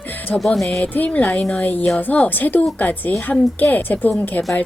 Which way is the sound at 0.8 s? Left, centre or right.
Left.